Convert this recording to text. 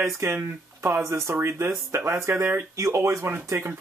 Guys can pause this to read this. That last guy there, you always want to take him.